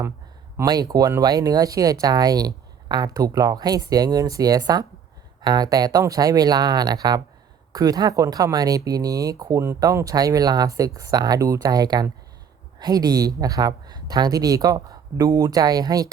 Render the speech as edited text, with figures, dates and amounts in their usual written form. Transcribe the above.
ไม่ควรไว้เนื้อเชื่อใจ อาจถูกหลอกให้เสียเงินเสียทรัพย์ หากแต่ต้องใช้เวลานะครับ คือถ้าคนเข้ามาในปีนี้คุณต้องใช้เวลาศึกษาดูใจกัน ให้ดีนะครับ ทางที่ดีก็ดูใจให้